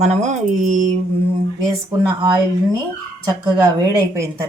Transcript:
మనము ఈ వేసుకున్న ఆయిల్ని చక్కగా వేడైపోయిన తర్వాత.